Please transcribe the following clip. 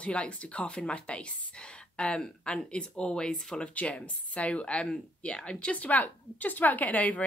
who likes to cough in my face and is always full of germs. So yeah, I'm just about getting over it.